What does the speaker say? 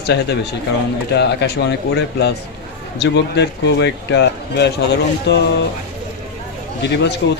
চাহিদা বেশি, কারণ এটা আকাশে অনেক ওড়ে, প্লাস যুবকদের খুব একটা সাধারণত গিরিবাজ কবুতর।